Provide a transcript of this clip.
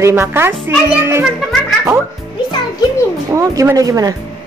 Terima kasih. Teman-teman, aku bisa gini. Oh, gimana gimana?